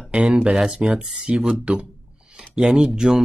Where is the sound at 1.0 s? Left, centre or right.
Centre.